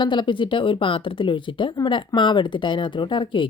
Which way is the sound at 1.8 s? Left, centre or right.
Left.